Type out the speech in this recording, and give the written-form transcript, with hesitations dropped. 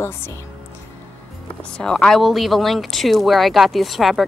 We'll see. So I will leave a link to where I got these fabric